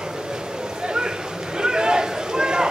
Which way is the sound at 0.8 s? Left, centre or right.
Right.